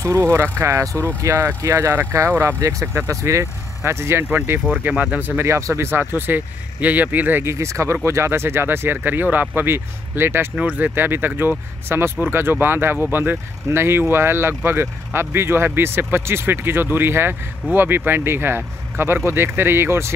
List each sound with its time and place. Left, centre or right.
0.0 s speech: right
1.6 s speech: right
4.8 s speech: centre
5.4 s speech: right
7.5 s speech: right
10.5 s speech: centre
11.0 s speech: right